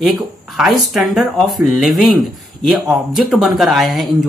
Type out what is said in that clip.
एक high standard of living ये object बनकर आया है इन।